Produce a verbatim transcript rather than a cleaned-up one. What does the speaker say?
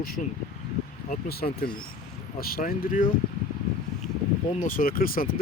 Kurşun altmış santim aşağı indiriyor. Ondan sonra kırk santim.